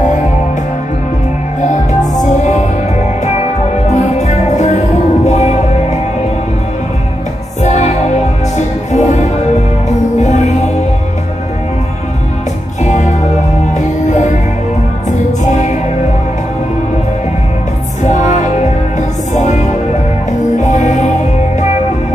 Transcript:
It's hard to say again.